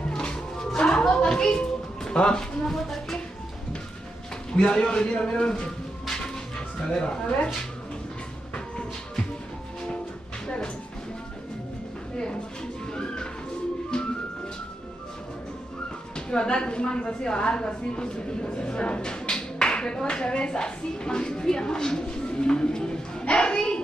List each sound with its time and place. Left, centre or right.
0.1 s music: left
2.7 s speech: centre
4.6 s a woman's voice: left
6.9 s a woman's voice: centre
12.9 s music: left
16.3 s a woman's voice: left